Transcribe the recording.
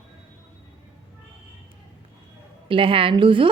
ఇలా hand loose.